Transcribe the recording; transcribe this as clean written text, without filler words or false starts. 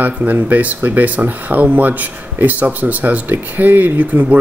And then basically based on how much a substance has decayed, you can work